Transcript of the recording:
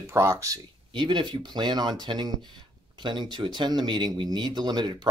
Proxy. Even if you plan on planning to attend the meeting, we need the limited